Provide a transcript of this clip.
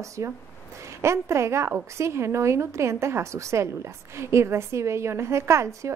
Entrega oxígeno y nutrientes a sus células y recibe iones de calcio.